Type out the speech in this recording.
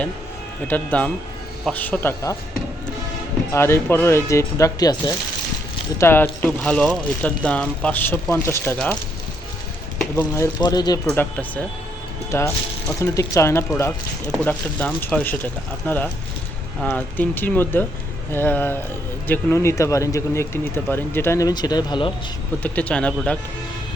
এটার দাম 500 টাকা। আর এরপরে যে প্রোডাক্টটি আছে এটা একটু ভালো, এটার দাম 550 টাকা। এবং এরপরে যে প্রোডাক্ট আছে এটা authentic China product, এই প্রোডাক্টের দাম 600 টাকা। আপনারা তিনটির মধ্যে যে কোনো নিতে পারেন, যে কোনো একটি নিতে পারেন, যেটাই নেবেন সেটাই ভালো। প্রত্যেকটা চায়না প্রোডাক্ট।